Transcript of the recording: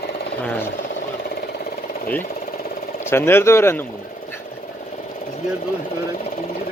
He. İyi. Sen nerede öğrendin bunu? Biz nerede öğrendik? İncir.